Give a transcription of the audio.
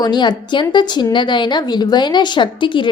అత్యంత చిన్నదైన విలువైన శక్తి.